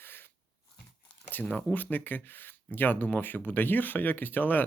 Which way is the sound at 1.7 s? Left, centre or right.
Left.